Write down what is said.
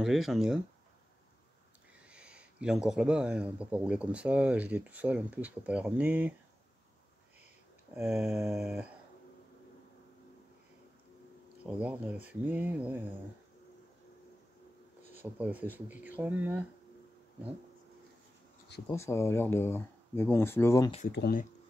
J'en ai un. Il est encore là-bas, hein, on peut pas rouler comme ça. J'étais tout seul en plus, je peux pas le ramener. Je regarde la fumée, ouais. Que ce soit pas le faisceau qui crame. Non. Je sais pas, ça a l'air de. Mais bon, c'est le vent qui fait tourner.